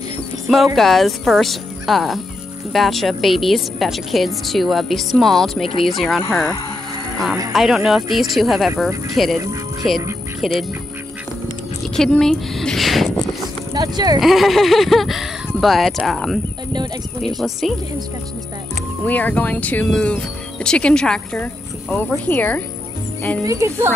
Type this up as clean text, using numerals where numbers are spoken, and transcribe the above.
Mocha's first batch of babies, batch of kids to be small to make it easier on her. I don't know if these two have ever kidded. You kidding me? Not sure. But unknown explanation. We will see. Look at him scratching his back. We are going to move the chicken tractor over here and